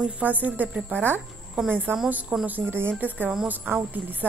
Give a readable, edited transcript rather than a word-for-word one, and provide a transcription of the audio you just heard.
Muy fácil de preparar. Comenzamos con los ingredientes que vamos a utilizar.